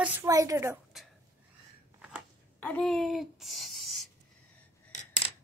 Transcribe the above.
Let's find it out. And it's.